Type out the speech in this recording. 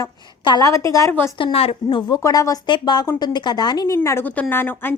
కళావతి గారు వస్తున్నారు, నువ్వు కూడా వస్తే బాగుంటుంది కదా అని నిన్ను అడుగుతున్నాను అని.